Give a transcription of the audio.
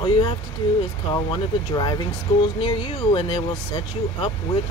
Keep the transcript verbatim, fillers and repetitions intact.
All you have to do is call one of the driving schools near you and they will set you up with